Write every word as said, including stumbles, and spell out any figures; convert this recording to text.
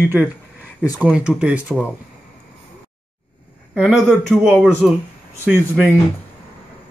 Eat it, it's going to taste well. Another two hours of seasoning.